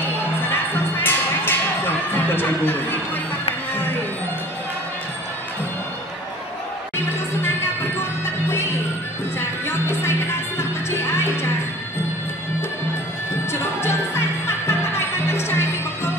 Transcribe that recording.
សារ៉ាសរសៃ ចប់ទឹកទី1 បាត់ទៅហើយ។ ទស្សនាការប្រកួតទឹកពីរចា យកពិសីក្តារស្លឹកទៅជាអីចា ជ្រុំជើងសាច់បាត់បាត់ដៃបាត់ខ្ចីពីបង្គោល។